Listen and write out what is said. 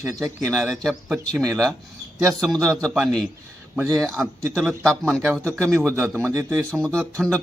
किनाऱ्याच्या पश्चिमेला त्या समुद्राचं पाणी म्हणजे तिथलं तापमान काय होतं, कमी होत जातं, म्हणजे ते समुद्र थंड.